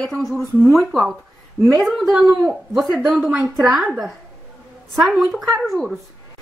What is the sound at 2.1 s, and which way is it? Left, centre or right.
A woman's voice, centre.